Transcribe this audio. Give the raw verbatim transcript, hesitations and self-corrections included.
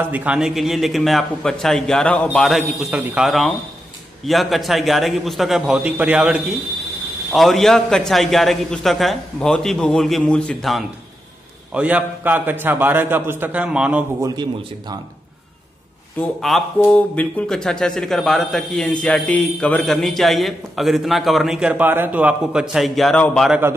दिखाने के लिए, लेकिन मैं आपको कक्षा ग्यारह और बारह की पुस्तक दिखा रहा हूं। यह कक्षा ग्यारह की पुस्तक है भौतिक पर्यावरण की, और यह कक्षा ग्यारह की पुस्तक है भौतिक भूगोल के मूल सिद्धांत, और यह आपका कक्षा बारह का पुस्तक है मानव भूगोल के मूल सिद्धांत। तो आपको बिल्कुल कक्षा छह से लेकर बारह तक की N C E R T cover करनी चाहिए। अगर इतना कवर नहीं कर पा रहे हैं तो आपको कक्षा ग्यारह और बारह का।